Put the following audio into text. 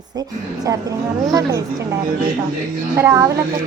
ചേർത്തിന് നല്ല ടേസ്റ്റ് ഉണ്ടായിരുന്നു കേട്ടോ. അപ്പോൾ രാവിലത്തെ.